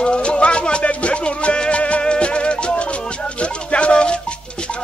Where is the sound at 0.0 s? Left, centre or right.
Left.